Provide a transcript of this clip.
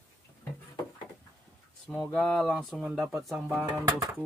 Semoga langsung mendapat sambaran bosku.